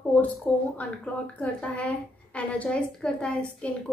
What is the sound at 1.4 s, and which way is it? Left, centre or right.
A woman's voice, centre.